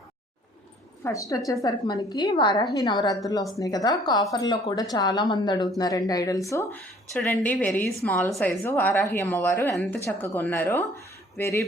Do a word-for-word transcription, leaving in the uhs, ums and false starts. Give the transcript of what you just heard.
First వచ్చేసరికి మనకి వారాహి నవరాత్రులు వస్తున్నాయి కదా, కాఫర్లో కూడా చాలా మంది అడుగుతున్నారండి ఐడల్స్. చూడండి, very small size Varahi అమ్మవారు ఎంత చక్కగా ఉన్నారో. వెరీ.